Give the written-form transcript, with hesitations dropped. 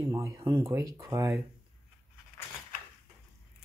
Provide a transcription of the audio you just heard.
My hungry crow.